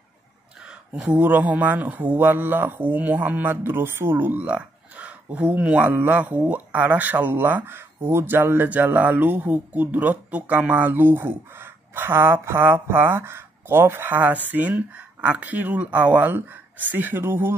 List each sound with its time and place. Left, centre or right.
0.7 s speech: centre; by 17.6 s right